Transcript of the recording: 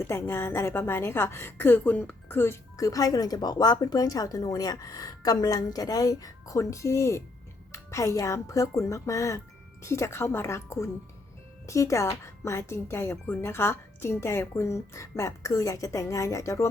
แต่งงานอะไรประมาณนี้ค่ะ คือคุณคือไพ่กำลังจะบอกว่าเพื่อนๆชาวธนูเนี่ยกำลังจะได้คนที่ พยายามเพื่อคุณมากๆ ที่จะเข้ามารักคุณ ที่จะมาจริงใจกับคุณนะคะ จริงใจกับคุณแบบคืออยากจะแต่งงานอยากจะร่วม